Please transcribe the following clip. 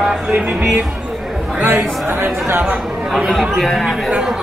Creamy beef, rice, tsaka yung kutsara. Creamy beef natin.